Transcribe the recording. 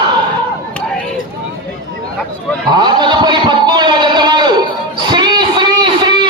ఆ తదుపరి 13వ జత వారు శ్రీ శ్రీ శ్రీ.